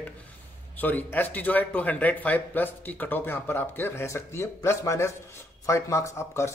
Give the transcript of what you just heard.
Sorry ST जो है 205 plus की कट ऑफ यहाँ पर आपके रह सकती है, plus minus 5 marks आप कर।